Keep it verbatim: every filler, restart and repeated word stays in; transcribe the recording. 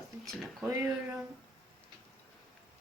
İçine koyuyorum.